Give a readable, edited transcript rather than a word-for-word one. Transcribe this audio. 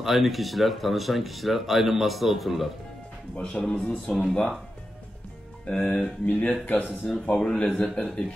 Aynı kişiler, tanışan kişiler aynı masada otururlar. Başarımızın sonunda Milliyet Gazetesi'nin favori lezzetler.